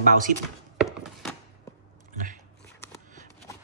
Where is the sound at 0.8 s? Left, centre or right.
Centre.